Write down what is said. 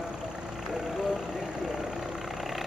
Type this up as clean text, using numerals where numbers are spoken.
Next year.